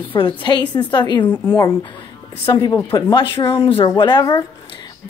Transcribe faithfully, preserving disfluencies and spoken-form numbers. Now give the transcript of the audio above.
For the taste and stuff, even more. Some people put mushrooms or whatever.